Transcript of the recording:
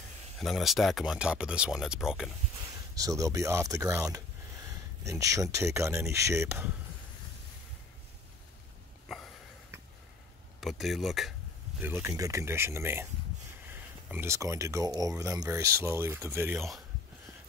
And I'm going to stack them on top of this one that's broken. So they'll be off the ground and shouldn't take on any shape. But they look in good condition to me. I'm just going to go over them very slowly with the video.